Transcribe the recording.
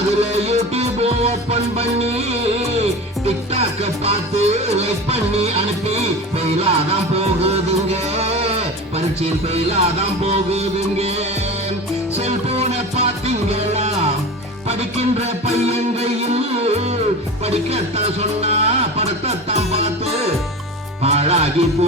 அதுல YouTube open பண்ணி டிக்டாக்க பார்த்து லைக் பண்ணி அனுப்பி ஃபெயிலாதான் போகுதுங்க, பரீட்சையில் ஃபெயிலாதான் போகுதுங்க. செல்போனை பார்த்தீங்களா? படிக்கின்ற பையன் கையில் படிக்கத்தான் சொன்னா படத்தை தான் பார்த்து பாழாகி.